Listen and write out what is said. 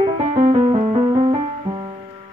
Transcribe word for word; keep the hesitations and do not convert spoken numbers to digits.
(no speech)